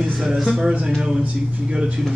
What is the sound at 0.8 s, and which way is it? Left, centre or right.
Speech, centre.